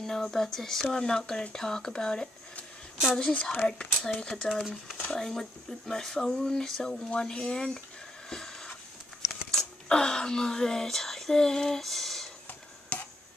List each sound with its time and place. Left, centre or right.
0.0 s speech: centre
8.3 s a sound: centre
9.5 s speech: centre
12.9 s tick-tock: left